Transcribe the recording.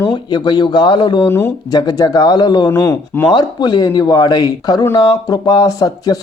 యుగయుగాలలోను జగజగాలలోను మార్పు లేనివాడై కరుణా కృపా సత్య.